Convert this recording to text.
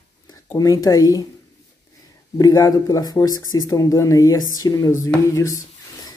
Comenta aí. Obrigado pela força que vocês estão dando aí, assistindo meus vídeos.